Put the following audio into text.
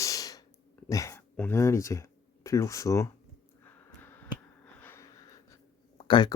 네, 오늘 이제 필룩스 깔끔.